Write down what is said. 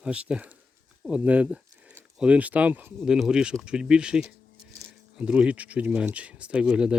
Бачите, один штамб, один горішок чуть більший, а другий чуть-чуть менший. Ось так виглядає.